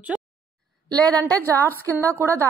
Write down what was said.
లేదంటే జార్స్ కింద కూడా.